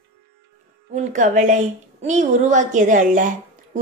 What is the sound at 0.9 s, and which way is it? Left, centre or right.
A woman's voice, right.